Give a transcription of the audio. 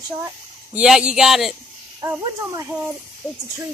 Shot? Yeah, you got it. What's on my head? It's a tree.